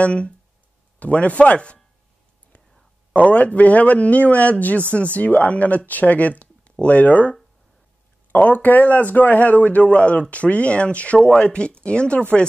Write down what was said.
25. Alright, we have a new adjacency. I'm gonna check it later. Okay, let's go ahead with the router 3 and show IP interface.